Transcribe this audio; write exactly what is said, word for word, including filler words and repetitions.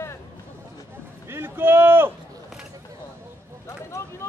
Wilku!